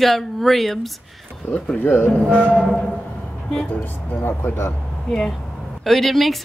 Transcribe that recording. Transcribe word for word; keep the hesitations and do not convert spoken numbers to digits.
Got ribs. They look pretty good. I mean, but Yeah. they're just, they're not quite done. Yeah. Oh, we did make some.